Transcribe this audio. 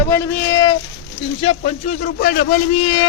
Double बी, 325 रुपये double बी.